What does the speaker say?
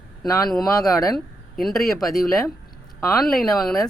நான் உமா கார்டன். இன்றைய பதிவில் ஆன்லைனில் வாங்கின